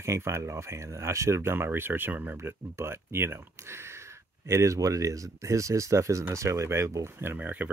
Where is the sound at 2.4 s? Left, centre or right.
Right.